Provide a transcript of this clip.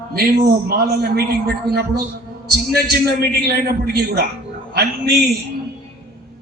మేము మాలల మీటింగ్ పెట్టుకున్నప్పుడు చిన్న చిన్న మీటింగ్లు అయినప్పటికీ కూడా అన్ని.